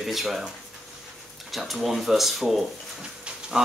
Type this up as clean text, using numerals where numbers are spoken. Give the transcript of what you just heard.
Israel. Chapter 1, verse 4.